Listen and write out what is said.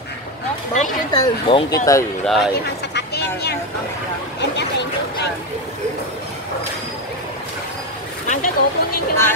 4 kg 4 kg 4 rồi. Chị sạch sạch cho em nha. Em trả tiền trước đi. Bằng cái cuộc luôn nha chị.